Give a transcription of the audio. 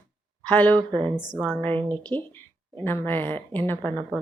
Hello friends, வாங்க இன்றைக்கி நம்ம என்ன பண்ண போகிறோம்.